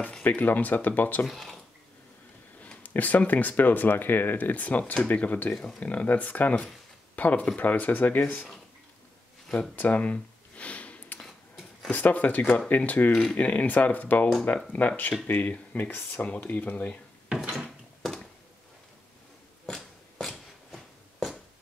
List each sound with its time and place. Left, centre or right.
0.2 s speech: left
1.2 s speech: centre
2.8 s speech: left
5.5 s speech: centre; by 8.2 s left
9.8 s a sound: left
11.9 s speech: left
13.1 s speech: centre
13.4 s speech: left
17.3 s wood: centre
19.6 s a sound: centre